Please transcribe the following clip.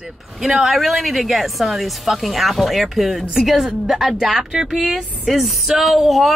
You know, I really need to get some of these fucking Apple AirPods because the adapter piece is so hard.